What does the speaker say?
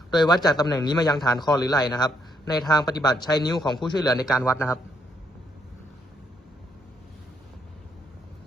โดยวัดจากตำแหน่งนี้มายังฐานคอหรือไหล่นะครับ ในทางปฏิบัติใช้นิ้วของผู้ช่วยเหลือในการวัดนะครับ